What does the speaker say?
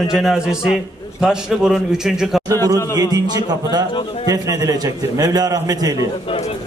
Cenazesi Taşlıburun 3. Taşlıburun 7. kapıda defnedilecektir. Mevla rahmet eyleyin.